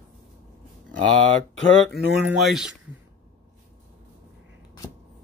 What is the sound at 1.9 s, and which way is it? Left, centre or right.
Speech, centre.